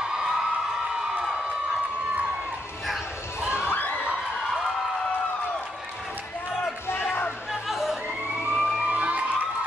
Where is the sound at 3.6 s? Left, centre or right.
Left.